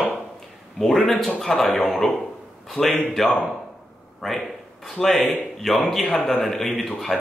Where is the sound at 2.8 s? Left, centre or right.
Left.